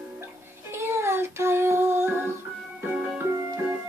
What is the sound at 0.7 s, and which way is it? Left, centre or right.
Child singing, right.